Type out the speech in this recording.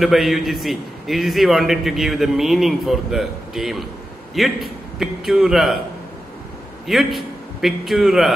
By UGC. UGC wanted to give the meaning for the team. Ut Pictura. Ut Pictura.